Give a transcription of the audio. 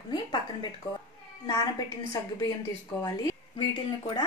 పక్కన పెట్టుకోవాలి. నానబెట్టిన సగ్గుబియ్యం తీసుకోవాలి. వీటిల్ని కూడా.